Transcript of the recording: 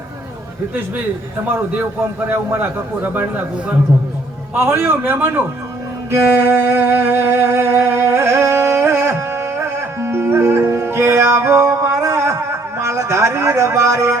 હિતેશભાઈ, તમારું દેવ કોમ કરે આવું મારા કકુ રબારીના ગોગા પાહોળીઓ મહેમાનો. કે આવો મારા માલધારી રબારી.